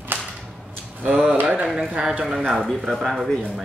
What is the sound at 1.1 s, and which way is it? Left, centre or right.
Speech, centre.